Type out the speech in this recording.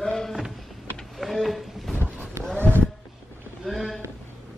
7, 8, 9, 10.